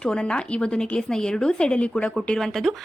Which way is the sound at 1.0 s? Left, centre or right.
Centre.